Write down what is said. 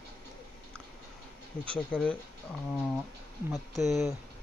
ವೀಕ್ಷಕರೇ, ಮತ್ತು.